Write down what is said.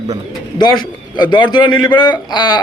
10 জোড়া নিলে পরে।